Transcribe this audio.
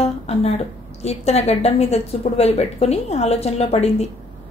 అన్నాడు. కీర్తన గడ్డం మీద చూపుడు వేలు పెట్టుకుని ఆలోచనలో పడింది.